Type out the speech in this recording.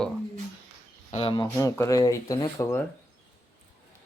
હવે આમાં શું કરે એ તો નહીં ખબર.